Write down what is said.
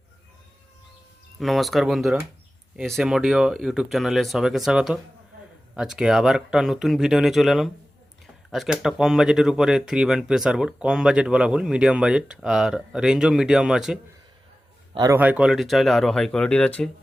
নমস্কার বন্ধুরা, SM audio YouTube চ্যানেলে সবাইকে স্বাগত। আজকে আবার একটা নতুন ভিডিও নিয়ে চলে এলাম। আজকে একটা কম বাজেটের উপরে 3 band pressure board, কম বাজেট বলা ভুল, মিডিয়াম বাজেট, আর রেঞ্জও মিডিয়াম আছে। আরও হাই কোয়ালিটি চাইলে আরও হাই কোয়ালিটির আছে।